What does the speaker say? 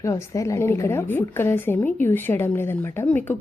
వస్తాయి. నేను ఇక్కడ ఫుడ్ కలర్స్ ఏమి యూజ్ చేయడం లేదనమాట. మీకు.